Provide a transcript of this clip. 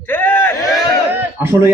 আসলে।